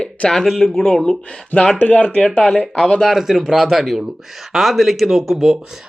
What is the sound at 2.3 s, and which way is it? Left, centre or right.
Speech, centre.